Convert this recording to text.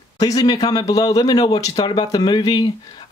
Please leave me a comment below. Let me know what you thought about the movie.